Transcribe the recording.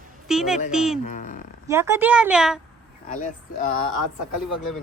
तीन आहेत, तीन. या कधी आल्या? आल्या आज सकाळी बघल्या मी.